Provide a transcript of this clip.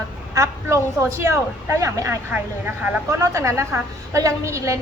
อัพลงโซเชียลได้อย่างไม่อายใครเลยนะคะ แล้วก็นอกจากนั้นนะคะ เรายังมีอีกเลนส์